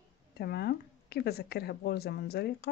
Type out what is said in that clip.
تمام. كيف أسكرها بغرزة منزلقة؟